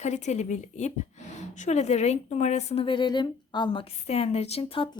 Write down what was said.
Kaliteli bir ip. Şöyle de renk numarasını verelim. Almak isteyenler için tatlı.